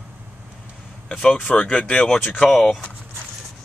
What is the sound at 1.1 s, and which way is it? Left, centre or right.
Speech, centre.